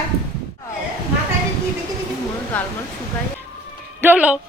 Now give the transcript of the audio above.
ডলো।